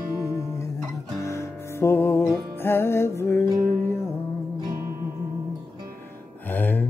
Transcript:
Forever young. And